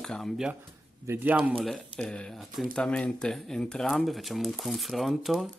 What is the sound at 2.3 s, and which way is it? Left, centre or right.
Speech, centre.